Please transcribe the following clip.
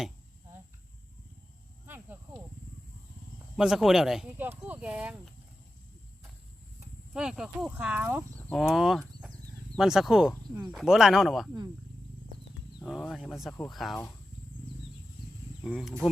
นั่นคือคู่ มันสักครู่แนวใด นี่ก็คู่แดง นี่ก็คู่ขาว อ๋อ มันสักครู่ โบราณเฮาน่ะบ่ อ๋อ เห็นมันสักครู่ขาว ผู้